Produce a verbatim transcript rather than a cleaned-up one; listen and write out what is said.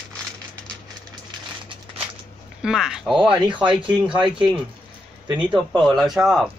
มา โอ้อันนี้ Koi King Koi King ตัวนี้ตัวโปรดเราชอบ